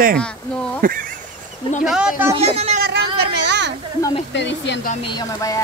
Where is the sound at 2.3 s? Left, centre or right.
Right.